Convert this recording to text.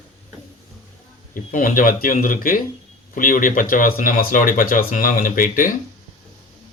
இப்போ கொஞ்சம் வத்தி வந்திருக்கு. புளியுடைய பச்சை வாசனை, மசாலாவுடைய பச்சை வாசனைலாம் கொஞ்சம் போயிட்டு.